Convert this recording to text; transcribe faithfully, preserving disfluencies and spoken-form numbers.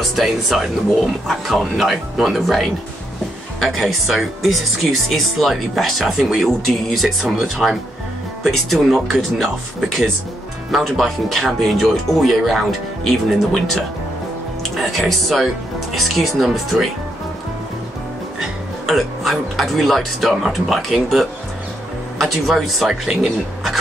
Stay inside in the warm. I can't, no, not in the rain. Okay, so this excuse is slightly better. I think we all do use it some of the time, but it's still not good enough because mountain biking can be enjoyed all year round, even in the winter. Okay, so excuse number three. Look, I, I'd really like to start mountain biking, but I do road cycling and I